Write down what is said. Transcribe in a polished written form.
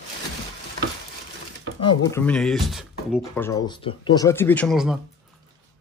А вот у меня есть лук, пожалуйста. Тоша, а тебе что нужно?